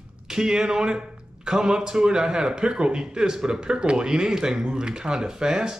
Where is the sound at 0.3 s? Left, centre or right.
Centre.